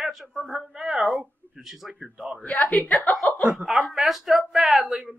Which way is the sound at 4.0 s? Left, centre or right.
Centre.